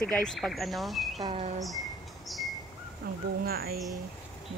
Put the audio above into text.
Guys, pag ano, pag ang bunga ay